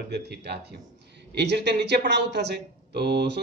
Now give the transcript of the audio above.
વર્ગ થીટા થયું. એ જ રીતે નીચે પણ આવું થશે, તો શું?